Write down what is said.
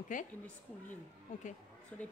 In the school year. So they